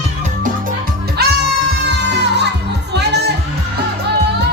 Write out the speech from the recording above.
อ้าวสวยเลย โอ้โห